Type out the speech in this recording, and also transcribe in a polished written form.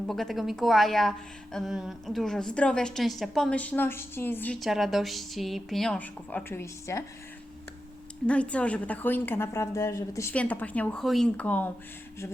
Bogatego Mikołaja, dużo zdrowia, szczęścia, pomyślności, z życia radości, pieniążków oczywiście. No i co, żeby ta choinka naprawdę, żeby te święta pachniały choinką, żeby